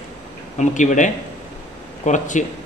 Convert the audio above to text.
നമുക്കിവിടെ കുറച്ച്.